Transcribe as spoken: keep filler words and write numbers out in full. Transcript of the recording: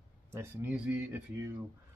Nice and easy. If you